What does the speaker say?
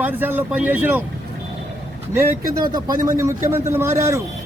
పాఠశాలలో పనిచేసినాం. మేము ఎక్కిన తర్వాత 10 మంది ముఖ్యమంత్రులు మారారు.